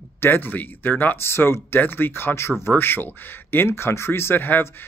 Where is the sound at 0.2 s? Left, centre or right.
Left.